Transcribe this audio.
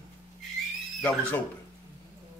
that was open.